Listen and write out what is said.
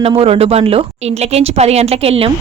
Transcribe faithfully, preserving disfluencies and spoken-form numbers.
ఉన్నాము రెండు బండ్లు. ఇంట్లోకించి పది గంటలకు వెళ్ళినాం.